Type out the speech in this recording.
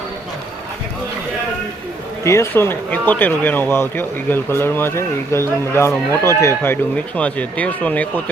1371 રૂપિયાનો ભાવ થયો. ઈગલ કલરમાં છે. ઈગલ દાણો મોટો છે, ફાયદો મિક્સમાં છે. 1371.